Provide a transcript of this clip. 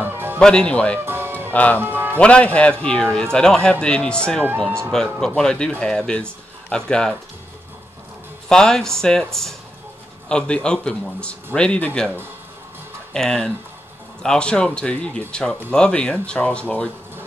But anyway, what I have here is, I don't have any sealed ones, but what I do have is I've got 5 sets of the open ones ready to go. And I'll show them to you. You get Love In, Charles Lloyd.